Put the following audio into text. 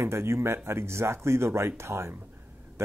That you met at exactly the right time.